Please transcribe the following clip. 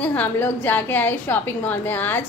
हम लोग जाके आए शॉपिंग मॉल में आज।